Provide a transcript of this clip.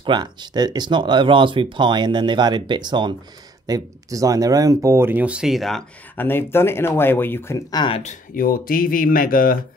Scratch. It's not like a Raspberry Pi and then they've added bits on. They've designed their own board, and you'll see that. And they've done it in a way where you can add your DVMega